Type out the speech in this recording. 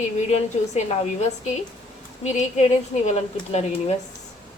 ఈ వీడియోని చూసే నా వ్యూవర్స్కి మీరు ఏ గైడెన్స్ని ఇవ్వాలనుకుంటున్నారు యూనివర్స్?